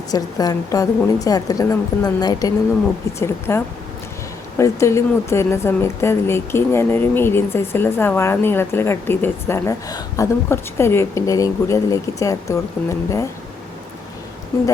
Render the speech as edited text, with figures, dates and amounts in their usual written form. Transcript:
ചേർത്താണ് കേട്ടോ. അതും കൂടി ചേർത്തിട്ട് നമുക്ക് നന്നായിട്ട് തന്നെ ഒന്ന് മൂപ്പിച്ചെടുക്കാം. വെളുത്തുള്ളി മൂത്ത് വരുന്ന സമയത്ത് അതിലേക്ക് ഞാനൊരു മീഡിയം സൈസുള്ള സവാള നീളത്തിൽ കട്ട് ചെയ്ത് വെച്ചതാണ്. അതും കുറച്ച് കരുവേപ്പിന്റെ ഇലയും കൂടി അതിലേക്ക് ചേർത്ത് കൊടുക്കുന്നുണ്ട്. ഇനി.